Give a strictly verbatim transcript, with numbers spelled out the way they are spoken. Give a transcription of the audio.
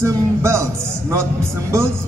Cymbals, not cymbals.